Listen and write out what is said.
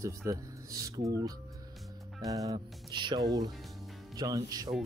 Of the school shoal, giant shoal.